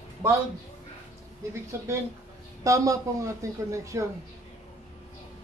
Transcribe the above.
Bulb. Ibig sabihin, tama po ang ating connection.